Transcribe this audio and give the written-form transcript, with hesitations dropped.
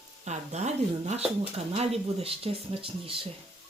А далі на нашому каналі буде ще смачніше.